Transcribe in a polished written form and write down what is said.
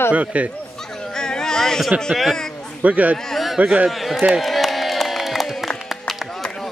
We're okay. All right. We're good. We're good. Okay.